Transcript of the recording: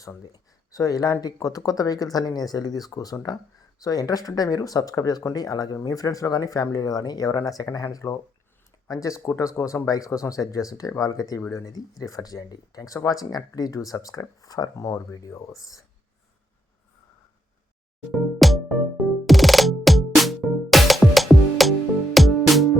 So ఇలాంటి కొత్త కొత్త వెహికల్స్ అన్ని నేను సేల్ తీసుకొస్తుంటా. సో ఇంట్రెస్ట్ ఉంటే మీరు సబ్స్క్రైబ్ చేసుకోండి. అలాగే మీ ఫ్రెండ్స్లో కానీ ఫ్యామిలీలో కానీ ఎవరైనా సెకండ్ హ్యాండ్స్లో మంచి స్కూటర్స్ కోసం, బైక్స్ కోసం సెర్చ్ చేస్తుంటే వాళ్ళకైతే ఈ వీడియో అనేది రిఫర్ చేయండి. Thanks for watching and please do subscribe for more videos.